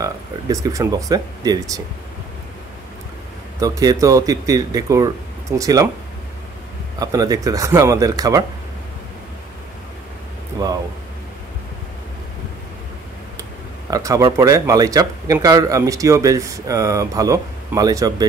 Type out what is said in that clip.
Description বক্সে দিয়ে দিচ্ছি। তো খেয়ে তো তৃপ্তির ডেকোর তুলছিলাম, আপনারা দেখতে থাকুন আমাদের খাবার। ওয়াও! আর খাবার পরে মালাই চাপ, এখানকার মিষ্টিও বেশ ভালো, মালাই চপ বেশ।